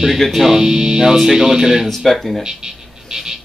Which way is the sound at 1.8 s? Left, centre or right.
Centre.